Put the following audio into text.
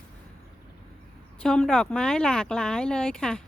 ชมดอกไม้หลากหลายเลยค่ะ